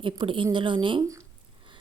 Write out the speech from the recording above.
ఇప్పుడు ఇందులోనే